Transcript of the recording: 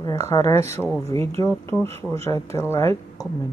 Ви е харесало видеото, сложете лайк, коментар.